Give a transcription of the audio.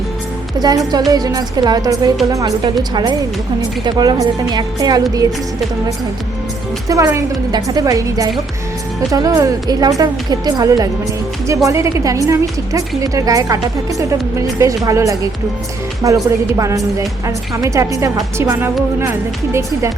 তো যাই হোক চলো, এই জন্য আজকে লাউ তরকারি করলাম আলু টালু ছাড়াই। ওখানে তিতা করলা ভাজাতে আমি একটাই আলু দিয়েছি, সেটা তোমরা হয়তো বুঝতে পারো, আমি তোমাদের দেখাতে পারিনি। যাই হোক, তো চলো, এই লাউটা খেতে ভালো লাগে, মানে কী যে বলে এটাকে জানি না আমি ঠিকঠাক, কিন্তু এটার গায়ে কাটা থাকে, তো এটা মানে বেশ ভালো লাগে একটু ভালো করে যদি বানানো যায়। আর আমের চাটনিটা ভাবছি বানাবো না, দেখি দেখি।